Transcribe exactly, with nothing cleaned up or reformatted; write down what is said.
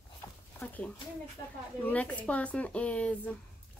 Okay. Next person is.